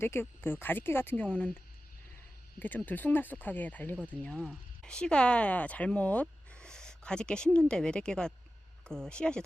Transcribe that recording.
그 가지깨 같은 경우는 이렇게 좀 들쑥날쑥하게 달리거든요. 씨가 잘못 가지깨 심는데 외대깨가 그 씨앗이